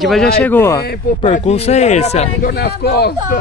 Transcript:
Mas já chegou, ó. O percurso é esse, ó. Dor nas costas.